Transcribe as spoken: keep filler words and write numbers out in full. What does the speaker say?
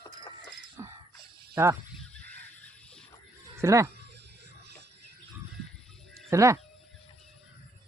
ആ സിൽനെ, സിൽനെ.